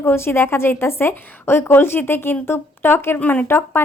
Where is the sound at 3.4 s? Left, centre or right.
Left.